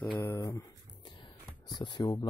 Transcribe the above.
să fiu.